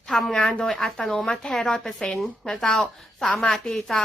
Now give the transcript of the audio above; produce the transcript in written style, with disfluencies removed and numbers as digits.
ทำงานโดยอัตโนมัติแท้ 100% นะเจ้า สามารถตี้จะ